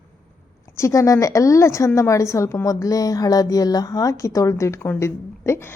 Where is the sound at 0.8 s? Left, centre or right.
Left.